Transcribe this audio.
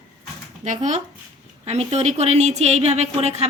দেখো আমি তৈরি করে নিয়েছি, এইভাবে করে খাবে।